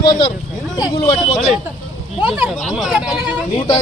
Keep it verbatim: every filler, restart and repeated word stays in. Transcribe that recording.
పోతారు, పురుగులు పట్టిపోతారు. నూట.